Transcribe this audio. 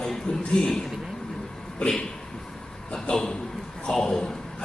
ในพื้นที่ ปริก ประตูคอหง